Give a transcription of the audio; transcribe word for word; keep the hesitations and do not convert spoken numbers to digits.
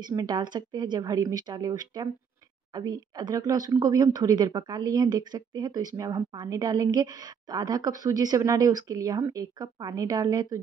इसमें डाल सकते हैं जब हरी मिर्च डाले उस टाइम। अभी अदरक लहसुन को भी हम थोड़ी देर पका लिए हैं, देख सकते हैं। तो इसमें अब हम पानी डालेंगे। तो आधा कप सूजी से बना रहे हैं, उसके लिए हम एक कप पानी डाल रहे हैं। तो।